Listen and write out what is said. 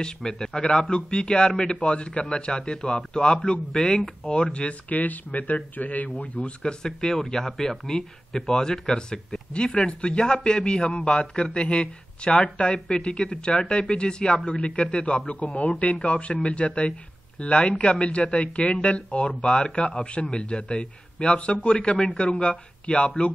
Method. अगर आप लोग PKR में डिपॉजिट करना चाहते हैं तो आप लोग बैंक और jazz cash method जो है वो यूज कर सकते हैं और यहाँ पे अपनी डिपॉजिट कर सकते हैं। जी फ्रेंड्स, तो यहाँ पे अभी हम बात करते हैं चार्ट टाइप पे, ठीक है। तो चार्ट टाइप पे जैसे ही आप लोग क्लिक करते हैं तो आप लोग को माउंटेन का ऑप्शन मिल जाता है, लाइन का मिल जाता है, कैंडल और बार का ऑप्शन मिल जाता है। मैं आप सबको रिकमेंड करूंगा कि आप लोग